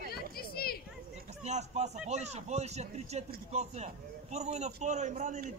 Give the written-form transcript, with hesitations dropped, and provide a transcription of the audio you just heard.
Закъсняваш паса, водиш я, 3-4 докосвания. Първо и на второ, Имран или